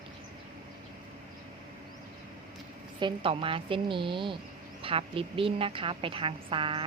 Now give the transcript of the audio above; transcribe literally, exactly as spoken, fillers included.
เส้นต่อมาเส้นนี้พับริบบิ้นนะคะไปทางซ้าย